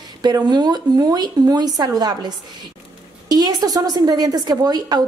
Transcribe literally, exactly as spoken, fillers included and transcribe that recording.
pero muy, muy, muy saludables. Y estos son los ingredientes que voy a